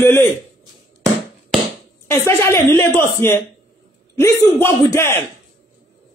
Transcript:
Lélẹ̀, especially ní Lagos yẹn, Lizzy work with them.